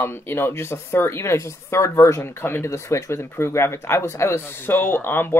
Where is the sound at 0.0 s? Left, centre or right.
Left.